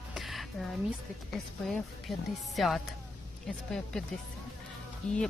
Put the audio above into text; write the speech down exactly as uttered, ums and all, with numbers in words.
Е, Містить S P F п'ятдесят. S P F п'ятдесят. І